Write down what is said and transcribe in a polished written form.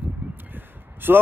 So that